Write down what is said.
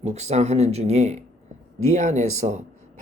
묵상하는 중에 네 안에서.